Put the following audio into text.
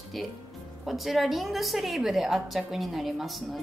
で、こちらリングスリーブで圧着になりますの。